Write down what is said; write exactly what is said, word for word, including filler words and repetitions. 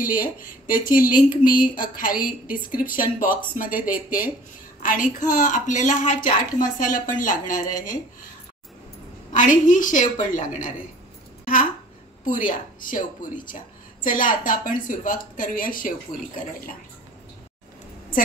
आहे, त्याची लिंक मी खाली डिस्क्रिप्शन बॉक्समध्ये देते. आणि आपल्याला हा चाट मसाला पण लागणार आहे आणि ही शेव पण लागणार आहे. हा पुऱ्या शेवपुरीच्या. चला आता आपण सुरुवात करूया शेवपुरी करायला.